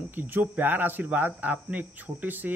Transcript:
कि जो प्यार आशीर्वाद आपने एक छोटे से